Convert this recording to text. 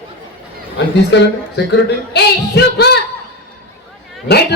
అని తీసుకెళ్ళండి సెక్యూరిటీ. ఏ శుభ. నైట్.